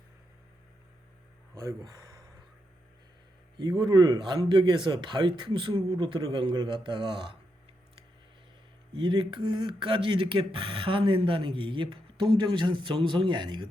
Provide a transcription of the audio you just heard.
아이고, 이거를 암벽에서 바위 틈속으로 들어간 걸 갖다가 이렇게 끝까지 이렇게 파낸다는 게 이게 보통 정성이 아니거든.